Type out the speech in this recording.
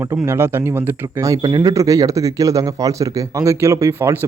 மட்டும் நல்லா தண்ணி வந்துட்டு இருக்கு. நான் இப்போ நின்றுட்டு இருக்க இடத்துக்கு கீழே தாங்க ஃபால்ஸ் இருக்கு. அங்க கீழே போய் ஃபால்ஸ்.